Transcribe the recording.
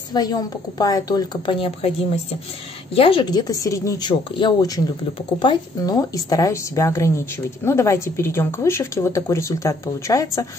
Своем, покупая только по необходимости. Я же где-то середнячок. Я очень люблю покупать, но и стараюсь себя ограничивать. Но давайте перейдем к вышивке. Вот такой результат получается.